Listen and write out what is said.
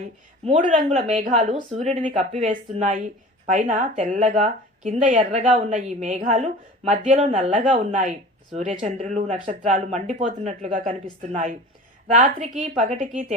మూడు రంగుల మేఘాలు సూర్యుడిని కప్పివేస్తున్నాయి. పైన తెల్లగా, కింద ఎర్రగా ఉన్న ఈ మేఘాలు మధ్యలో నల్లగా ఉన్నాయి. సూర్యచంద్రులు, నక్షత్రాలు మండిపోతున్నట్లుగా కనిపిస్తున్నాయి. రాత్రికి పగటికి.